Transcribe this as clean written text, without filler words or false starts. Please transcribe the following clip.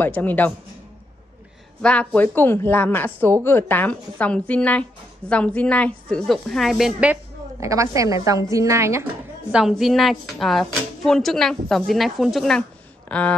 700.000 đồng. Và cuối cùng là mã số G8 dòng G9. Dòng G9 sử dụng hai bên bếp. Đây các bác xem này, dòng G9 nhá. Dòng G9 full chức năng, dòng G9 full chức năng.